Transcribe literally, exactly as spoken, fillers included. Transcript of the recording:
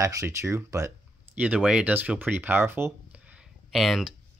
Actually true, but either way, it does feel pretty powerful. And